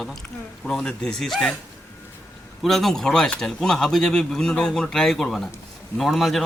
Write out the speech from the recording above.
পুরো আমাদের দেশি স্টাইল, পুরো একদম ঘরোয়া স্টাইল, কোনো হাবি যাবি বিভিন্ন রকম কোনো ট্রাই করবে না, নর্মাল যেরকম।